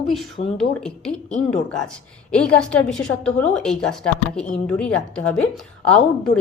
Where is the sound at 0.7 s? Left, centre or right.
Centre.